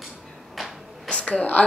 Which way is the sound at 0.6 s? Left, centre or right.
Centre.